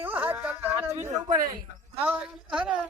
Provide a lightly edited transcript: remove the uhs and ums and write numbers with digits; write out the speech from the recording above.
હાથ ચાલુ હાચવી જવું પડે. હા, હા ને.